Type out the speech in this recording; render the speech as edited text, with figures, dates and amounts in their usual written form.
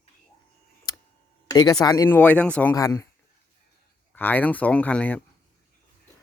เอกสารอินวอยทั้งสองคัน ขายทั้งสองคันเลยครับ